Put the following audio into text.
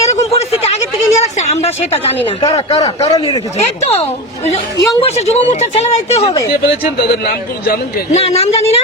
এরকম পরিস্থিতি আগে থেকে নিয়ে রাখছে, আমরা সেটা জানি না। কারা কারা কারা নিয়ে রেখেছে? এই তো ইয়ং বয়সের যুব মোর্চার ছেলেরাই তো হবে। পেরেছেন তাদের নাম জানেন? না, নাম জানি না।